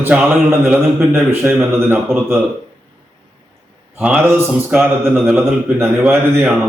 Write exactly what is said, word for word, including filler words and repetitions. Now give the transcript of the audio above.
ആളുകളുടെ നിലനിൽപ്പിന്റെ വിഷയം എന്നതിനപ്പുറത്ത് ഭാരത സംസ്കാരത്തിന്റെ നിലനിൽപ്പിന് അനിവാര്യതയാണ്.